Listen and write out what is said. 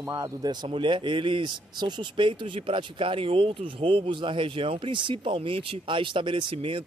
Dessa mulher, eles são suspeitos de praticarem outros roubos na região, principalmente a estabelecimento.